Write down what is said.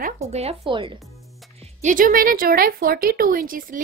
हो गया फोल्ड। ये जो मैंने चौड़ाई 42 इंच ली।